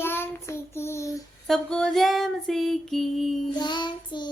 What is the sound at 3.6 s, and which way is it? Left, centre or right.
Child singing, left.